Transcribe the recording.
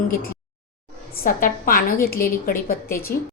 घेतली. 7-8 पानं घेतलेली कढीपत्त्याची.